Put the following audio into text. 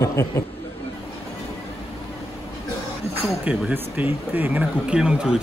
It's okay. പക്ഷേ സ്റ്റേക്ക് എങ്ങനെ cook ചെയ്യണം എന്ന് ചോദിച്ചു.